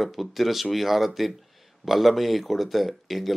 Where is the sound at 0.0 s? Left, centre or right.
Centre.